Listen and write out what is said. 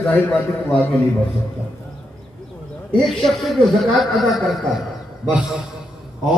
जाहिर बात है कि वो आगे नहीं बढ़ सकता। एक शख्स जो ज़कात अदा करता है बस।